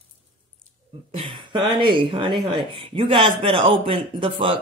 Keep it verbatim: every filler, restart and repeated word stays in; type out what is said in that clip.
Honey, honey, honey. You guys better open the fuck.